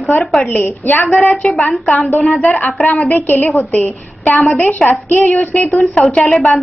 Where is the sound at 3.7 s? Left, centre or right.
Left.